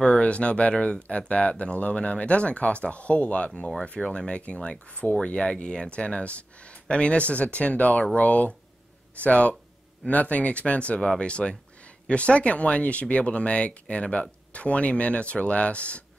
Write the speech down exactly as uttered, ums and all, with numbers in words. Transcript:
Is no better at that than aluminum. It doesn't cost a whole lot more if you're only making like four Yagi antennas. I mean, this is a ten dollar roll, so nothing expensive, obviously. Your second one you should be able to make in about twenty minutes or less.